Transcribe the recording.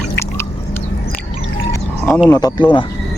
Ano na, tatlo na.